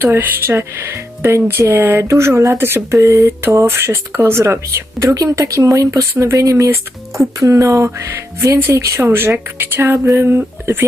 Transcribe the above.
To jeszcze będzie dużo lat, żeby to wszystko zrobić. Drugim takim moim postanowieniem jest kupno więcej książek. Chciałabym